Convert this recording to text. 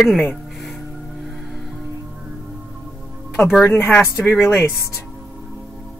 Me. A burden has to be released.